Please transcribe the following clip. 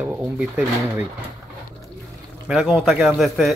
Un bistec bien rico. Mira cómo está quedando este